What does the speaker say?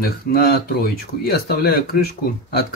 На троечку и оставляю крышку открытой.